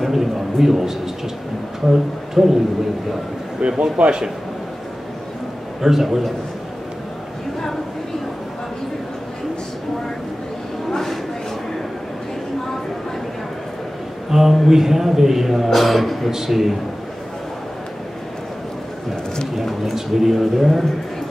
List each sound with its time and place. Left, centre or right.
0.0 s a sound: centre
1.9 s speech: centre
3.6 s speech: right
5.8 s a man's voice: centre
10.9 s a sound: centre
14.3 s a man's voice: centre
19.5 s speech: centre